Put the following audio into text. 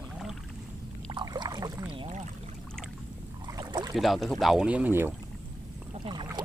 Chứ đâu tới khúc đầu nó mới nhiều.